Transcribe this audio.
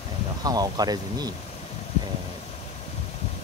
藩は置かれずに、